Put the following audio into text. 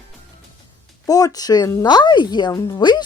Починаємо.